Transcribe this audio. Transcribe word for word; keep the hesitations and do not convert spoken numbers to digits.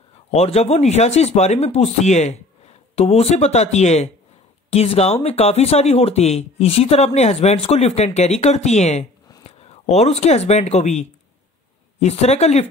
और जब वो निशा से इस बारे में पूछती है तो वो उसे बताती है कि इस गांव में काफ़ी सारी औरतें इसी तरह अपने हस्बैंड्स को lift and carry करती हैं और उसके हस्बैंड को भी इस तरह का लिफ्ट।